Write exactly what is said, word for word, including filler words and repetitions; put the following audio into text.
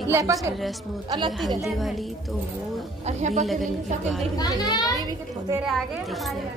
ले पकड़। दूसरी रस्म होती है हल्दी वाली, तो वो भी लगन के बाद होती है। तो देखिए।